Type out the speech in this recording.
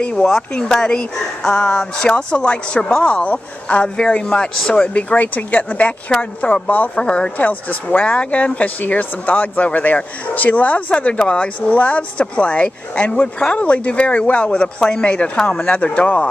Walking buddy. She also likes her ball very much, so it'd be great to get in the backyard and throw a ball for her. Her tail's just wagging because she hears some dogs over there. She loves other dogs, loves to play, and would probably do very well with a playmate at home, another dog.